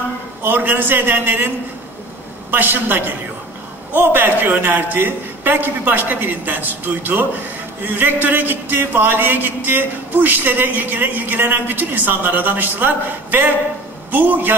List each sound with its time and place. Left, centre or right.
0.5 s a man's voice: right
2.5 s a man's voice: right